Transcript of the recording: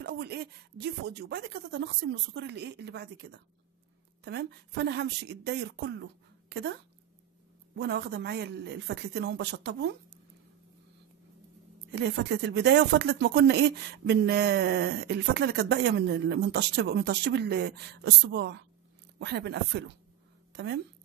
الأول إيه دي فوق دي، وبعد كده تناقصي من السطور اللي إيه اللي بعد كده. تمام. فأنا همشي الداير كله كده وأنا واخده معايا الفتلتين اهم بشطبهم، اللي هي فتله البداية وفتله ما كنا إيه من الفتله اللي كانت باقية من تشطيب الصباع وإحنا بنقفله. تمام.